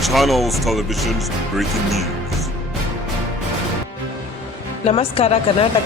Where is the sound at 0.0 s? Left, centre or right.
Centre.